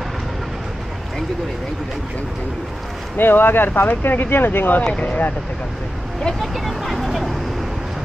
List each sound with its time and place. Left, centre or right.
3.2 s speech: left
4.8 s speech: left
6.4 s vehicle: centre